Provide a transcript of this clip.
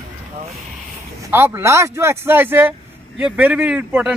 अब लास्ट जो एक्सरसाइज है ये very very important.